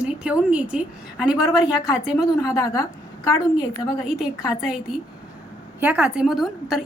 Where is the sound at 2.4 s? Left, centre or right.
Centre.